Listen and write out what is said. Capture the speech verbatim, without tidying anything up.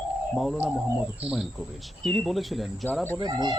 মাওলানা মোহাম্মদ হুমায়ুন কবির। তিনি বলেছিলেন, যারা বলে।